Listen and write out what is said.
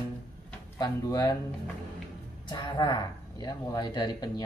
Panduan cara ya, mulai dari penyiapan.